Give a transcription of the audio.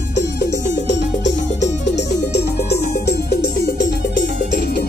(no speech)